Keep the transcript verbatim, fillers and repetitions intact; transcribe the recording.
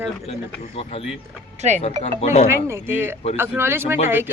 भाजपच्या नेतृत्वाखाली ट्रेंड. सरकार बनवणार नाही, ट्रेंड नाही, ही ते अक्नॉलेजमेंट परिस्थिती शंभर आहे. टक्के.